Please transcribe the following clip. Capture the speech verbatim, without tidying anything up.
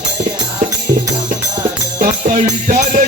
आता विचार.